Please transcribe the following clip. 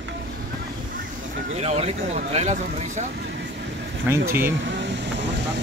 Mira, Orly, como trae la sonrisa. 19.